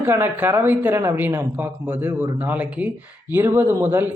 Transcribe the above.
கறவை திறன் அப்படின்னு நம்ம பார்க்கும்போது ஒரு நாளைக்கு 20 முதல்